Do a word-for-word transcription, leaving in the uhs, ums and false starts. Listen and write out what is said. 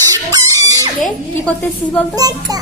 কি করতে এসেছিস বলতো?